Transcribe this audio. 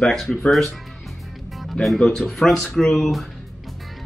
Back screw first, then go to front screw.